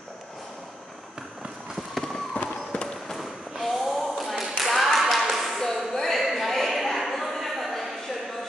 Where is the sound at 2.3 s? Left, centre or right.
Left.